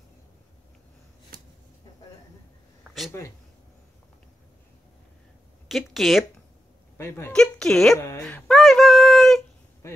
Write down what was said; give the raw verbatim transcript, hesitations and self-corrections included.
Bye bye. Kit kit. Bye bye. Kit kit. Bye. Bye bye.